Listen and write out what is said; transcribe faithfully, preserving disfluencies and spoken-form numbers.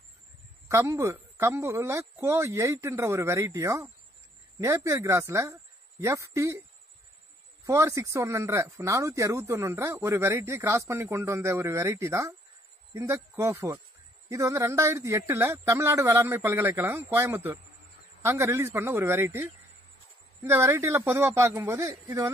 கம்பு கம்புல கோ எயிட்ன்ற ஒரு வெரைட்டியும், Napier கிராஸ்ல FD four six ஒன்ன்ற நானூத்தி அறுபத்தி ஒன்னுன்ற ஒரு வெரைட்டியை கிராஸ் பண்ணி கொண்டு வந்த ஒரு வெரைட்டி தான் இந்த கோ ஃபோர். இது வந்து ரெண்டாயிரத்தி எட்டுல தமிழ்நாடு வேளாண்மை பல்கலைக்கழகம் கோயம்புத்தூர் அங்க ரிலீஸ் பண்ண ஒரு வெரைட்டி. இந்த வெரைட்டியில பொதுவாக பார்க்கும்போது இது வந்து.